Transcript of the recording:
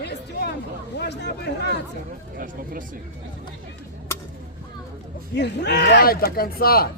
Есть Тёмка, можно обыграться. Саш, попроси. Играй до конца.